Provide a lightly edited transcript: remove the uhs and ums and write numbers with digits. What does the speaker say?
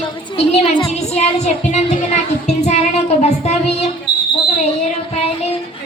ఇన్ని మంచి విషయాలు చెప్పినందుకు నాకు ఇప్పించాలని ఒక బస్తా బియ్యం, ఒక 1000 రూపాయలు.